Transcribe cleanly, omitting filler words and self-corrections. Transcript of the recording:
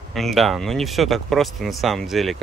Да, но не все так просто на самом деле.